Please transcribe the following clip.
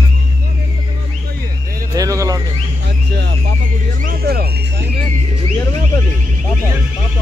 Railway colony. अच्छा, पापा Goodier में होते रहो? गुड़ियर में होते थे पापा?